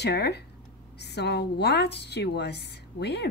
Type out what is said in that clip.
Saw what she was wearing.